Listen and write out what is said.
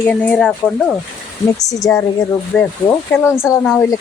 ಹೀಗೆ ನೀರು ಹಾಕ್ಕೊಂಡು ಮಿಕ್ಸಿ ಜಾರಿಗೆ ರುಬ್ಬಬೇಕು. ಕೆಲವೊಂದು ಸಲ ನಾವು ಇಲ್ಲಿ.